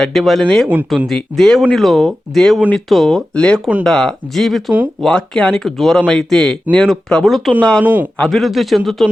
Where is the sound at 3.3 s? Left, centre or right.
Centre.